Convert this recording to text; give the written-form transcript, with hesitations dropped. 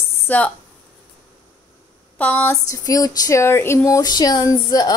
Past, future, emotions.